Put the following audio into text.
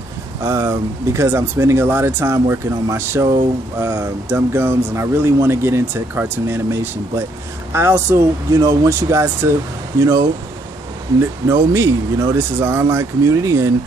Because I'm spending a lot of time working on my show, Dumb Gumz, and I really want to get into cartoon animation. But I also, you know, want you guys to, you know, know me. You know, this is an online community, and